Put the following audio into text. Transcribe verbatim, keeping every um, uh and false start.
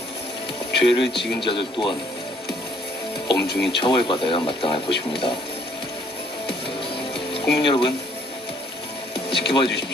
죄를 지은 자들 또한 엄중히 처벌받아야 마땅할 것입니다. 국민 여러분, 지켜봐 주십시오.